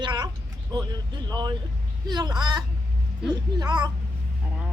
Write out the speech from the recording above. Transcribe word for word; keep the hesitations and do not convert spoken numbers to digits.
Para.